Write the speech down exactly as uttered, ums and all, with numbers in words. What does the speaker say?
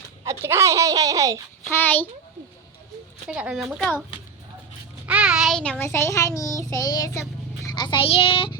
Ah, cakap hai, hai, hai, hai. Hai. Cakap nama kau. Hai, nama saya Hani. Saya uh, saya.